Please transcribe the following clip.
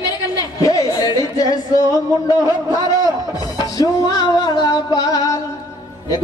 मेरे कन्ने। भेलड़ी जैसो मुंडो थारो जुआ वाला बाल।